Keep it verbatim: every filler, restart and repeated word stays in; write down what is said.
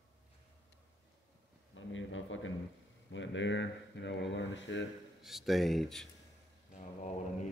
I mean, if I fucking went there, you know, I would have learned the shit. Stage. Now I bought what I need.